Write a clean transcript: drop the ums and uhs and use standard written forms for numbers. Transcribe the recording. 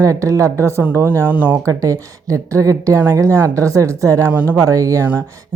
ലെറ്ററിൽ address ഉണ്ടോ ഞാൻ നോക്കട്ടെ, ലെറ്റർ കിട്ടുകയാണെങ്കിൽ ഞാൻ അഡ്രസ്സ് എടുത്തു തരാമെന്ന് പറയുകയാണ്.